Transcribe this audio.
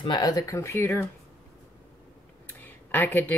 My other computer, I could do